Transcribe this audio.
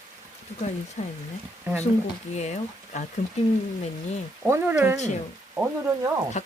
누가 인사했네? 무슨 곡이에요? 아, 금빛매님. 오늘은요.